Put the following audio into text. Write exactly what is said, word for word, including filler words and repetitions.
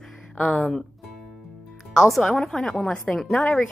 Um, also, I want to point out one last thing. Not every